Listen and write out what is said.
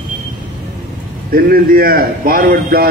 தென்னிந்திய forward black.